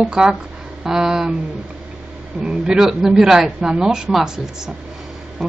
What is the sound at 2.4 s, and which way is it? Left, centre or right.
Speech, centre.